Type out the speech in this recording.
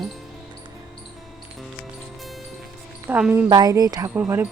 তো আমি বাইরে ঠাকুর ঘরে।